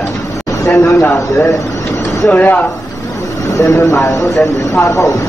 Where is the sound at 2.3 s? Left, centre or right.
Left.